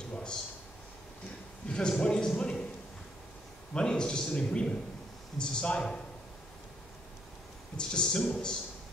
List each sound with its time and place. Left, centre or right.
0.1 s speech: centre
1.7 s a man's voice: centre
3.7 s a man's voice: centre
7.7 s a man's voice: centre